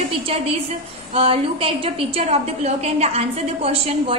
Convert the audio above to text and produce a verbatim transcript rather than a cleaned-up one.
Picture this uh, look at the picture of the clock and answer the question, what.